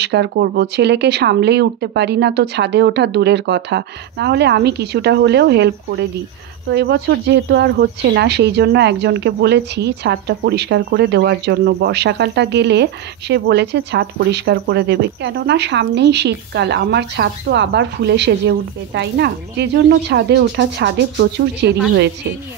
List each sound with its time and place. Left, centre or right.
0.0 s speech: right